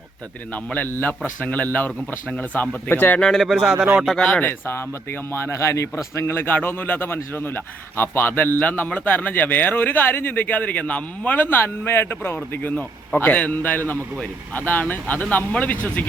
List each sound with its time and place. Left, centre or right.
0.5 s speech: left
3.2 s speech: centre
3.6 s speech: centre
3.9 s speech: centre
4.2 s speech: centre
5.3 s speech: left
6.2 s speech: left
13.1 s speech: centre